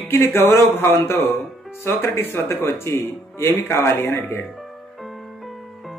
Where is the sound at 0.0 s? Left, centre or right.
Left.